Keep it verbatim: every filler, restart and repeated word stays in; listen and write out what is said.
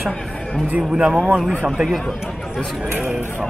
On me dit au bout d'un moment, Louis, ferme ta gueule quoi. Parce que, euh, enfin,